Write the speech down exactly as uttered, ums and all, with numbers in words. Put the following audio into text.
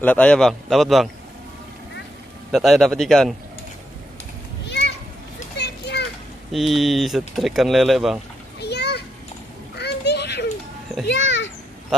Lihat ayah bang, dapat bang. Lihat ayah dapat ikan. Iya, seteknya. Ih, setrikan lele bang. Iya, ambil. Ya.